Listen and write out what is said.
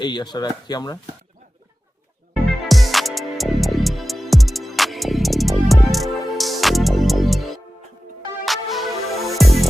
এই আশা রাখছি আমরা।